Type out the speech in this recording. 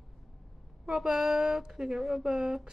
Robux, we got Robux.